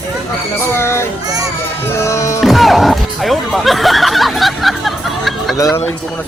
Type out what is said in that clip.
Bye-bye. Hello. Ayaw, di ba? Paglalaroin ko muna.